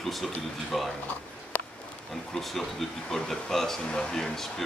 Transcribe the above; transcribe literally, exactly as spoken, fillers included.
Closer to the divine and closer to the people that pass and are here in spirit.